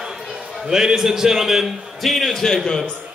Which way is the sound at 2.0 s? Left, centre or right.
Centre.